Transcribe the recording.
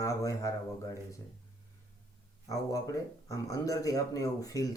આ ભાઈ સારા વગાડે છે. આવું આપણે આમ અંદરથી આપને એવું ફીલ.